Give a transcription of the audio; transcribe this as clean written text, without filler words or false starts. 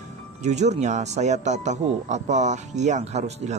Jujurnya saya tak tahu apa yang harus dilakukan.